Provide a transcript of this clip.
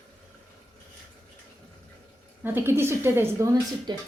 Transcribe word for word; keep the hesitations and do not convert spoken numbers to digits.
आता किती शिट्ट्या द्यायची? दोनच शिट्ट्या.